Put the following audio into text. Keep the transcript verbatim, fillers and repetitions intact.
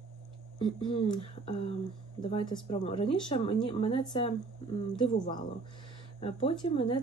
Давайте спробуємо. Раніше мені, мене це дивувало. Потім мене